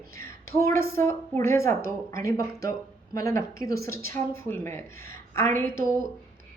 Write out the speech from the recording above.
थोडंसं पुढे जातो आणि बघतो, मला नक्की दुसरं छान फूल मिळेल आणि तो.